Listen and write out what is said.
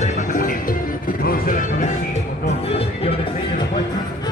Señores, señores, pues.